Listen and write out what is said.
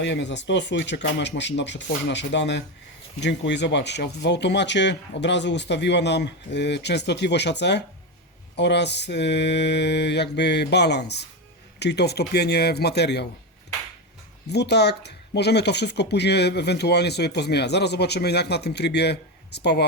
Dajemy zastosuj, czekamy, aż maszyna przetworzy nasze dane. Dziękuję, zobaczcie, w automacie od razu ustawiła nam częstotliwość AC oraz jakby balans, czyli to wtopienie w materiał. Dwutakt, możemy to wszystko później ewentualnie sobie pozmieniać. Zaraz zobaczymy, jak na tym trybie spawa.